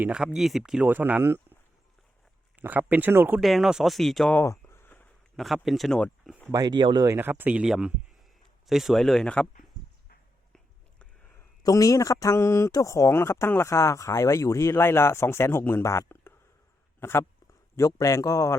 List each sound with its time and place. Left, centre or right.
0.3 s speech: centre
0.9 s speech: right
2.6 s speech: right
3.4 s speech: centre
4.7 s a sound: left
5.6 s speech: centre
6.5 s speech: right
6.7 s speech: right
7.2 s speech: right
7.5 s speech: centre
11.6 s speech: left
17.9 s speech: left